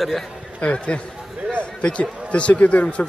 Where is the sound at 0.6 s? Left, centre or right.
Left.